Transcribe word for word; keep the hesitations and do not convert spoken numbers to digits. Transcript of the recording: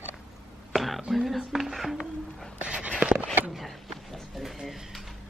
Okay, let's put it here.